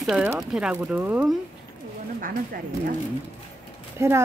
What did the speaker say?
있어요. 페라구름. 이거는 10,000원짜리예요. 페라.